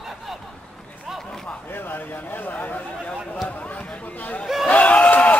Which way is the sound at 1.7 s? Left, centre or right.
Left.